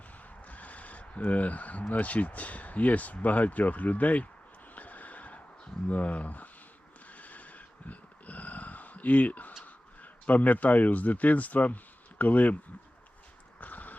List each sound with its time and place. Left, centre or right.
0.4 s vehicle: left
1.9 s speech: left
4.7 s a sound: left
5.9 s speech: left
7.2 s a sound: left
10.0 s speech: left
13.6 s horse: left